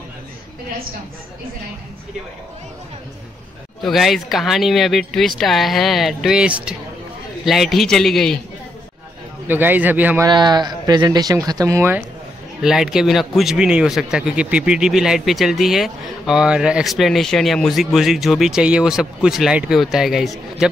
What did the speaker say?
The Rhus tox is the right answer. तो guys कहानी में अभी ट्विस्ट आया है, ट्विस्ट, लाइट ही चली गई। तो गाइस अभी हमारा प्रेजेंटेशन ख़त्म हुआ है। लाइट के बिना कुछ भी नहीं हो सकता, क्योंकि पीपीटी भी लाइट पे चलती है और एक्सप्लेनेशन या म्यूज़िक वूजिक जो भी चाहिए वो सब कुछ लाइट पे होता है गाइस। जब।